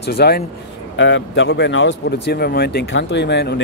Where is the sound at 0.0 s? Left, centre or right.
Left.